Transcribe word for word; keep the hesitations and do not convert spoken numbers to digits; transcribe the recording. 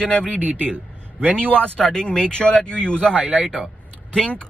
And every detail. When you are studying, make sure that you use a highlighter. Think.